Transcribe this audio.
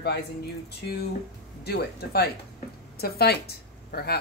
Advising you to do it, to fight. To fight. Perhaps.